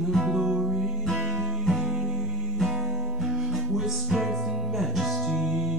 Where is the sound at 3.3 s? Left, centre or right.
Centre.